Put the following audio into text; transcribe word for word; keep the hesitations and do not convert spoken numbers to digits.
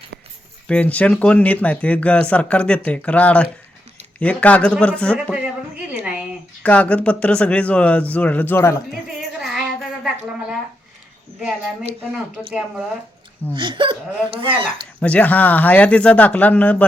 Pension कोण नेत नाही, ते ग- सरकार देते. खरं आडा एक कागदपत्र त्याच्यावरून गेली नाही. कागदपत्र सगळे जो जोड जोडायला लागतात. कुठली ते एक राहायचा दाखला मला द्यायला मी तर नव्हतो, त्यामुळं रद्द झाला. म्हणजे हा हयातीचा दाखला न.